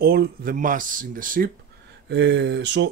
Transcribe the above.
all the masts in the ship. So